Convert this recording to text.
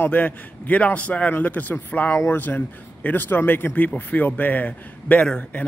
Then get outside and look at some flowers, and it'll start making people feel better. And